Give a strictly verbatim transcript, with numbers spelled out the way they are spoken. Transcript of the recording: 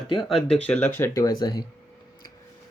अध्यक्ष लक्षात ठेवायचं आहे.